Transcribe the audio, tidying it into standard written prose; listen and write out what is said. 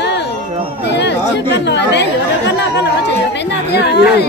Chưa con lòi bé vừa đâu có nó có lòi chỉ bé nó thế.